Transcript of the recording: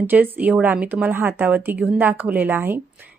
म्हणजेच एवढा मी तुम्हाला हातावरती घेऊन दाखवलेला आहे.